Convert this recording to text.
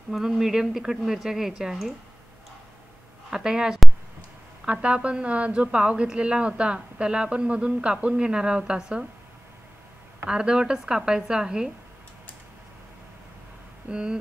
म्हणून मीडियम तिखट मिरच्या घ्यायच्या आहे. आता आपण जो पाव घेतलेला होता त्याला आपण मधून कापून घेणार आहोत. असं अर्धवटच कापायचं आहे.